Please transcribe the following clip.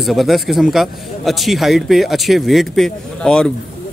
ज़बरदस्त किस्म का, अच्छी हाइट पे, अच्छे वेट पे और।